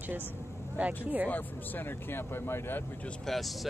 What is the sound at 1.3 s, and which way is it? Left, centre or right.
Speech, left.